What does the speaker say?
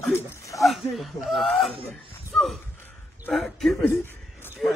Kill me.